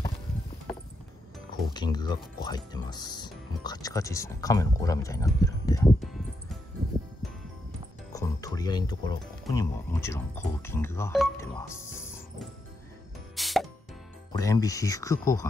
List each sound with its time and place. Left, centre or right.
1.5 s speech: centre
8.1 s speech: centre
13.4 s plop: centre
14.3 s speech: centre